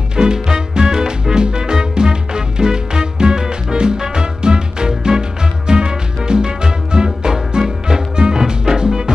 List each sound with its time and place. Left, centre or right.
0.1 s music: right